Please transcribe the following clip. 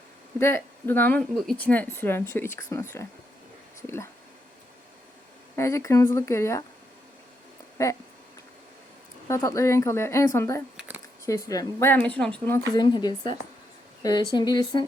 Bir de dudağımın bu içine sürüyorum. Şu iç kısmına sürüyorum. Şöyle. Böylece kırmızılık veriyor. Ve daha tatlı bir renk alıyor. En sonunda şey sürüyorum. Bayağı meşhur olmuş. Bunun kuzenimin hediyesi. Şeyin Beaulis'in.